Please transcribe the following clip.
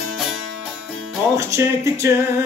Ah çektikçe.